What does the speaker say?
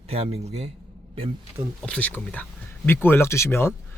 대한민국에 몇 분 없으실 겁니다. 믿고 연락 주시면.